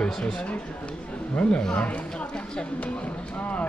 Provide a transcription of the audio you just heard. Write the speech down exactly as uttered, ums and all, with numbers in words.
Pieces. Well, yeah.